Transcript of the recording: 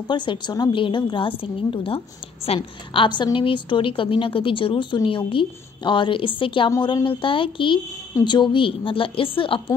Sits on a blade of grass singing to the sun. आप सबने भी story कभी ना कभी ज़रूर सुनी होगी। और इससे क्या मोरल मिलता है कि जो भी मतलब इस अपूर्ण।